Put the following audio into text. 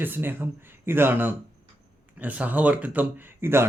സ്നേഹം, ഇതാണ് സഹവർത്തിത്വം, ഇതാണ്.